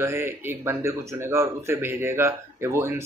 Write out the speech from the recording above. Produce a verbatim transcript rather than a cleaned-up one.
है एक बंदे को चुनेगा और उसे भेजेगा कि वो इन।